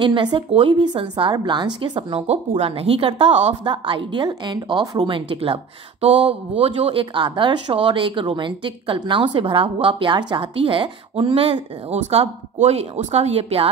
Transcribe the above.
इनमें से कोई भी संसार ब्लांच के सपनों को पूरा नहीं करता। Of the ideal and of romantic love, तो वो जो एक आदर्श और एक रोमांटिक कल्पनाओं से भरा हुआ प्यार चाहती है, उनमें उसका ये प्यार।